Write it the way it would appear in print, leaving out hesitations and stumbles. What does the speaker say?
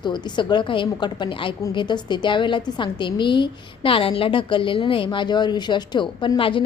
ती सगळं काही मुकाटपणे ऐकून घेत असते. त्यावेळेला ती सांगते, मी नानांना ढकललेलं नाही, माझ्यावर विश्वास ठेव. पण माझे.